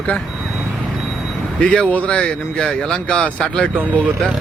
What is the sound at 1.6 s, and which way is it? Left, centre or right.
Speech, centre.